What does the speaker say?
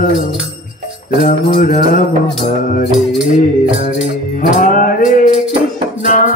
Rama Rama Hare Hare. Hare Krishna.